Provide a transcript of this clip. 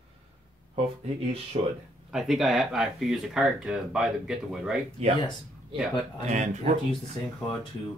He should. I think I have to use a card to get the wood, right? Yeah. Yes. Yeah. But I have to use the same card to.